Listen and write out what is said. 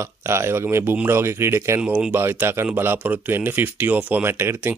ඒ වගේම මේ බුම්රා වගේ ක්‍රීඩකයන් මොවුන් භාවිතා කරන්න බලාපොරොත්තු වෙන්නේ 50 over format එකට. ඉතින්.